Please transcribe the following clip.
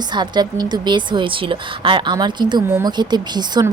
স্বাদটা কিন্তু বেশ হয়েছিল। আর আমার কিন্তু মোমো খেতে ভীষণ।